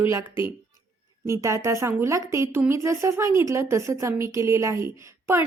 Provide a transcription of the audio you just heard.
लागते. नीता आता सांगू लागते, तुम्ही जसं सांगितलं तसंच आम्ही केलेलं आहे, पण.